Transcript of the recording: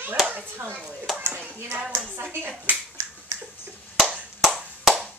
Well, it's Homewood. I mean, you know what I'm saying?